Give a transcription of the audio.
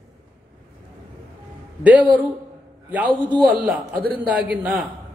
ದೇವರು ಯಾವುದೂ ಅಲ್ಲ, ಅದರಿಂದಾಗಿ ನಾ.